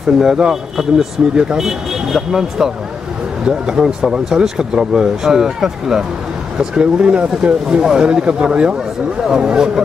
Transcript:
الفن هذا قدمنا السمية ديالك عافاك. دحمان مصطفى. دحمان مصطفى، انت علاش كتضرب شنو؟ Casse-clair. Casse-clair، ورينا عافاك الاله اللي كتضرب عليها.